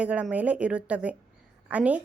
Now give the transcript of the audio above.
ಮೇಲೆ ಇರುತ್ತವೆ. ಅನೇಕ.